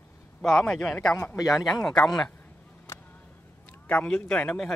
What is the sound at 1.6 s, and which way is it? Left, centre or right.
Speech, centre.